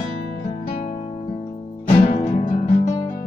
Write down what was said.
(no speech)